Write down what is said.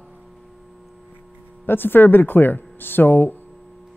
That's a fair bit of clear. So